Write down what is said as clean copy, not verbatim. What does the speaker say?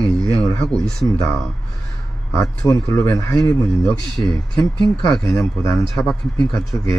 유행을 하고 있습니다. 아트원 글로밴 하이리무진 역시 캠핑카 개념보다는 차박 캠핑카 쪽에